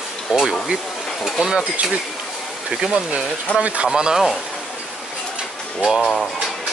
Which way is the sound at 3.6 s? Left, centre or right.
Right.